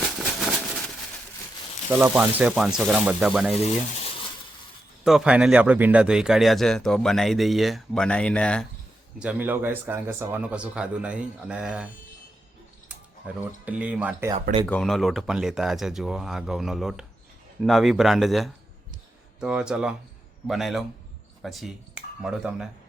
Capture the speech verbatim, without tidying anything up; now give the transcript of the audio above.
ચલો, પાંચસો પાંચસો ગ્રામ બધા બનાવી દઈએ. તો ફાઇનલી આપણે ભીંડા ધોઈ કાઢ્યા છે, તો બનાવી દઈએ. બનાવીને જમી લઉં ગાઈસ, કારણ કે સવારનું કશું ખાધું નહીં. અને રોટલી માટે આપણે ઘઉંનો લોટ પણ લેતા આવ્યા છે. જુઓ, આ ઘઉંનો લોટ નવી બ્રાન્ડ છે. તો ચલો, બનાવી લઉં, પછી મળું તમને.